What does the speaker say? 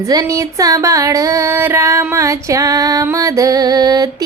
अंजनीचा बाळ रामाच्या मदती.